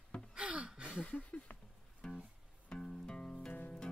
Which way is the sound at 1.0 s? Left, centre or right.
Left.